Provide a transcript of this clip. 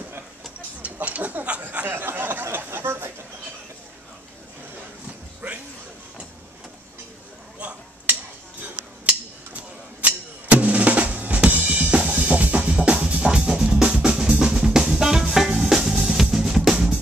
Perfect. Ready? 1, 2, 1, 2.